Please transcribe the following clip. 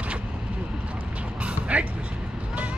Eccoci.